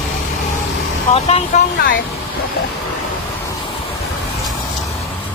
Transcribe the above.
ขอตั้งกล้องหน่อย